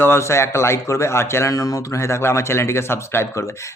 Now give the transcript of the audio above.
অবশ্যই একটা লাইক করবে, আর চ্যানেল নতুন হয়ে থাকলে আমার চ্যানেলটিকে সাবস্ক্রাইব করবে।